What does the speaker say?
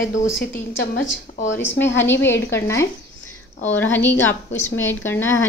2 से 3 चम्मच। और इसमें हनी भी ऐड करना है और हनी आपको इसमें ऐड करना है।